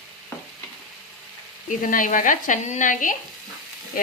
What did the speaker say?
ಇದನ್ನು ಇವಾಗ ಚೆನ್ನಾಗಿ.